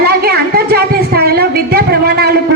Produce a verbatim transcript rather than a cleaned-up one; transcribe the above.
అలాగే అంతర్జాతీయ స్థాయిలో విద్యా ప్రమాణాలు.